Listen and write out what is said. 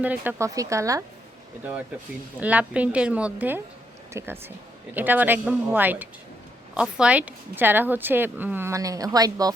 সুন্দর একটা coffee colour, এটাও একটা প্রিন্ট, লাভ প্রিন্টের মধ্যে, ঠিক আছে। এটা আবার একদম white, off white, যারা হচ্ছে মানে হোয়াইট বা।